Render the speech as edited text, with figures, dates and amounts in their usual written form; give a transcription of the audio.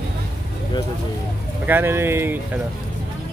Grotto J. Magkano yung ano?